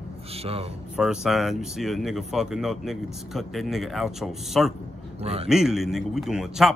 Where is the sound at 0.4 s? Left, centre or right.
Right.